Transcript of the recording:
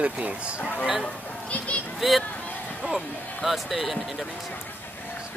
Philippines. And Viet home stay in Indonesia.